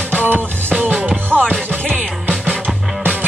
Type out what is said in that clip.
Oh, so hard as you can.